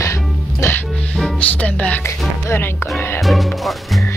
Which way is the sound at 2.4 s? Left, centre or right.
Left.